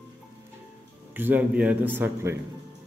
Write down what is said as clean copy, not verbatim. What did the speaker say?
Güzel bir yerde saklayın.